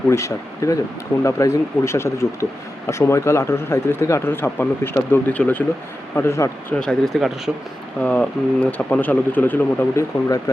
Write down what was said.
উড়িষ্যার, ঠিক আছে? খোন্ড আপরাইজিং উড়িষ্যার সাথে যুক্ত। আর সময়কাল 1837 থেকে 1856 খ্রিস্টাব্দ অবধি চলেছিল। 1837 থেকে 1856 সাল অবধি চলেছিল মোটামুটি খোন্ড।